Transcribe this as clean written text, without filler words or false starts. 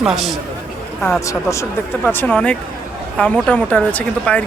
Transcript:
মাস। আচ্ছা দর্শক দেখতে পাচ্ছেন অনেক মোটা মোটা রয়েছে, কিন্তু পায়ের।